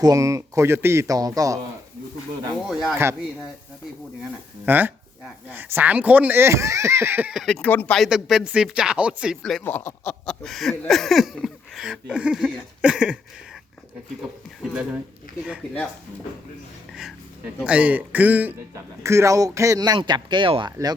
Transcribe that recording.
ควงโคโยตี้ต่อก็ ยูทูบเบอร์ดัง โอ้ยาก ครับ พี่ถ้าพี่พูดอย่างนั้นอ่ะ ฮะ ยากยาก สามคนเอง คนไปตั้งเป็น10เจ้า10เลยบอก จบชีวิตแล้ว โคโยตี้ พี่อะ แค่คิดก็ผิดแล้วใช่ไหม คิดว่าผิดแล้ว แค่คิด ไอ้คือ ได้จัดแล้ว คือเราแค่นั่งจับแก้วอ่ะ แล้ว